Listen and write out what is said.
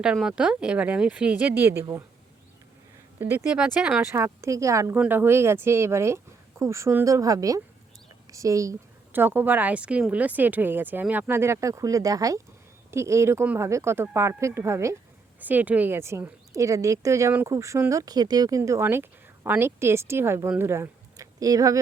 ঘন্টার মতো এবারে আমি ফ্রিজে দিয়ে দেব। তো দেখতে পাচ্ছেন আমার 7 থেকে 8 ঘন্টা হয়ে গেছে। এবারে খুব সুন্দরভাবে সেই চকোবার আইসক্রিমগুলো সেট হয়ে গেছে। আমি আপনাদের একটা খুলে দেখাই, ঠিক এইরকমভাবে কত পারফেক্টভাবে সেট হয়ে গেছে। এটা দেখতেও যেমন খুব সুন্দর, খেতেও কিন্তু অনেক অনেক টেস্টি হয় বন্ধুরা। এইভাবে।